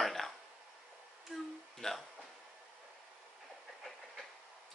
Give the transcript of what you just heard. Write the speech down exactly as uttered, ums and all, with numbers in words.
Right now. No. No.